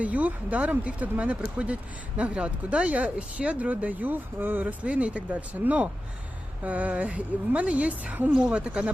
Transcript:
Даю даром тих, хто до мене приходять на грядку. Да, я щедро даю рослини і так далі. Но в мене є умова така.